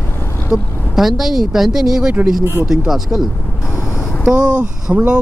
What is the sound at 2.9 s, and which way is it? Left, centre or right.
Speech, centre.